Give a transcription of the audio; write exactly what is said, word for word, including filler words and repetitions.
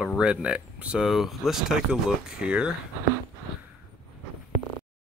Redneck. So let's take a look here.